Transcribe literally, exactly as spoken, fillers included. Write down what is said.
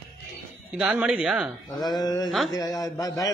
ಇದು ಆನ್ ಮಾಡಿದ್ಯಾ? ಬೇಡ.